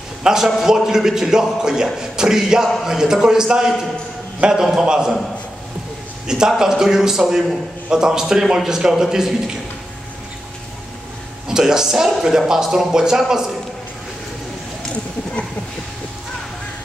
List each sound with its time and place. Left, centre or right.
0.2 s a man's voice: centre
6.2 s a man's voice: centre
11.4 s speech: centre